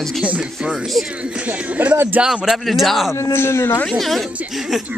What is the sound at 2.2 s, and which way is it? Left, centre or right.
Speech, centre.